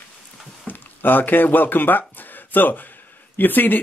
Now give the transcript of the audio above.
Okay, welcome back. So, you've seen it.